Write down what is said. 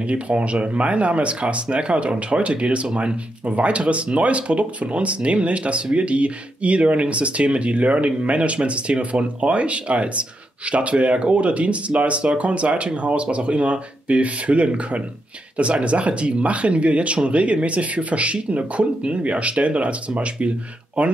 Energiebranche. Mein Name ist Carsten Eckert und heute geht es um ein weiteres neues Produkt von uns, nämlich, dass wir die E-Learning-Systeme, die Learning-Management-Systeme von euch als Stadtwerk oder Dienstleister, Consulting House, was auch immer, befüllen können. Das ist eine Sache, die machen wir jetzt schon regelmäßig für verschiedene Kunden. Wir erstellen dann also zum Beispiel